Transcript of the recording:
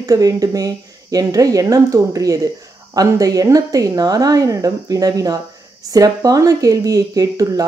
வேண்டுமே என்ற எண்ணம் தோன்றியது. அந்த எண்ணத்தை நாராயணனிடம் வினவினார். சிறப்பான கேள்வியை கேட்டுள்ளாய்.